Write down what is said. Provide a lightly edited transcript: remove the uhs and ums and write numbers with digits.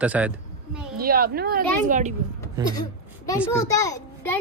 शायद। ये आपने मारा था इस गाड़ी पे? डेंट होता है।